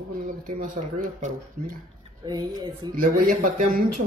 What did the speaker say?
Poner la botella más arriba, pero mira. Sí. Y luego ella patea mucho.